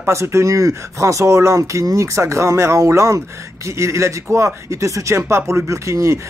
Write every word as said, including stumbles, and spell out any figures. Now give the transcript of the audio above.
Pas soutenu François Hollande qui nique sa grand-mère en Hollande. Qui, il, il a dit quoi? Il te soutient pas pour le Burkini.